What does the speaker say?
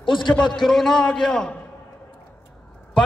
उसके बाद कोरोना आ गया।